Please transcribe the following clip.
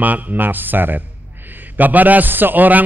Nazaret, kepada seorang